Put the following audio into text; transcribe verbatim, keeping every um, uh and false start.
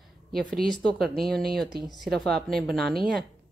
ये फ्रीज़ तो करनी ही नहीं होती, सिर्फ आपने बनानी है।